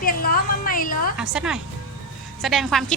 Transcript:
ปลี่ยนล้อมาใหม่เหรอ เอาซะหน่อย แสดงความคิด